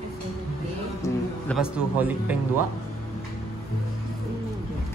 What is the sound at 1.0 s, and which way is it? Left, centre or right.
A man's voice, centre.